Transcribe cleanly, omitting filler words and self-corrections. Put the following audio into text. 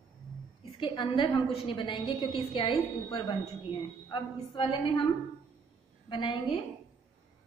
इसके अंदर हम कुछ नहीं बनाएंगे क्योंकि इसके आईज ऊपर बन चुकी हैं। अब इस वाले में हम बनाएंगे।